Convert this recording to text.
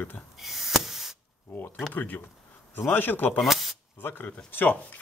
Вот, выпрыгивает. Значит, клапана закрыты. Все.